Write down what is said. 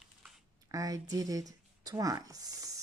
I did it twice.